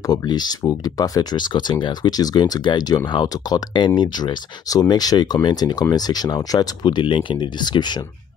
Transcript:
Published book, The Perfect Dress Cutting Guide, which is going to guide you on how to cut any dress. So make sure you comment in the comment section. I'll try to put the link in the description.